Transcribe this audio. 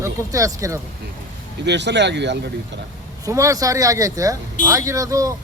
ಪ್ರಕೃತಿ ಹಸ್ಕಿರೋದು. ಇದು ಎಷ್ಟು ಸಲ ಆಗಿದೆ ಆಲ್ರೆಡಿ ಈ ಥರ? ಸುಮಾರು ಸಾರಿ ಆಗೈತೆ. ಆಗಿರೋದು.